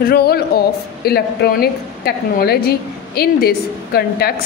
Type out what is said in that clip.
Role of electronic technology in this context.